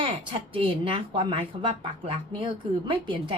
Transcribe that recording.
ชัดเจนนะ ความหมายคำว่าปักหลักนี่ก็คือไม่เปลี่ยนใจ